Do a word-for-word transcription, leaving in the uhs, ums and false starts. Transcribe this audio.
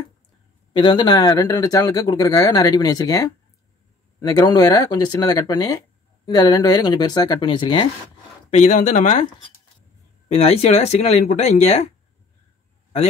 இதை வந்து நான் ரெண்டு ரெண்டு சேனலுக்கு கொடுக்குறதுக்காக நான் ரெடி பண்ணி வச்சுருக்கேன். இந்த கிரவுண்ட் ஒயரை கொஞ்சம் சின்னதாக கட் பண்ணி இந்த ரெண்டு ஒயரையும் கொஞ்சம் பெருசாக கட் பண்ணி வச்சுருக்கேன். இப்போ இதை வந்து நம்ம இந்த ஐசியோட சிக்னல் இன்புட்டை இங்கே அதே